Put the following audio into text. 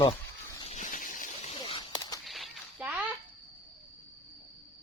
จ้า.